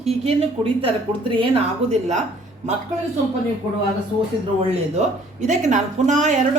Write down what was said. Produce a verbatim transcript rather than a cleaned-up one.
ಹೀಗೇನು ಕುಡಿತಾರೆ, ಕುಡಿದ್ರೆ ಏನು ಆಗೋದಿಲ್ಲ. ಮಕ್ಕಳಿಗೆ ಸ್ವಲ್ಪ ನೀವು ಕೊಡುವಾಗ ಸೋಸಿದ್ರೆ ಒಳ್ಳೆಯದು. ಇದಕ್ಕೆ ನಾನು ಪುನಃ ಎರಡು.